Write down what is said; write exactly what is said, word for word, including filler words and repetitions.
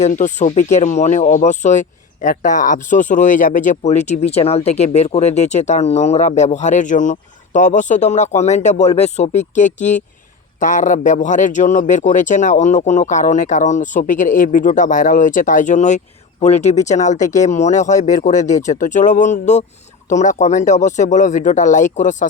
কিন্তু শফিকের মনে অবশ্যই একটা আফসোস রয়ে যাবে যে পলি টিভি চ্যানেল থেকে বের করে দিয়েছে তার নোংরা ব্যবহারের জন্য। তো অবশ্যই তোমরা কমেন্টে বলবে শফিককে কি তার ব্যবহারের জন্য বের করেছে না অন্য কোনো কারণে, কারণ শফিকের এই ভিডিওটা ভাইরাল হয়েছে তাই জন্যই পলি টিভি চ্যানেল থেকে মনে হয় বের করে দিয়েছে। তো চলো বন্ধু, তোমরা কমেন্টে অবশ্যই বলো, ভিডিওটা লাইক করো।